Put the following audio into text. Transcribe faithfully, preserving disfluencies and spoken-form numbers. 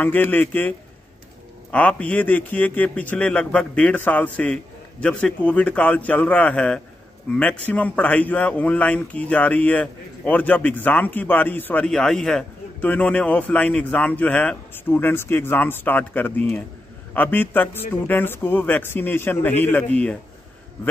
मांगे लेके। आप ये देखिए कि पिछले लगभग डेढ़ साल से जब से कोविड काल चल रहा है, मैक्सिमम पढ़ाई जो है ऑनलाइन की जा रही है और जब एग्जाम की बारी इस बारी आई है तो इन्होंने ऑफलाइन एग्जाम जो है स्टूडेंट्स के एग्जाम स्टार्ट कर दिए हैं। अभी तक स्टूडेंट्स को वैक्सीनेशन नहीं लगी है।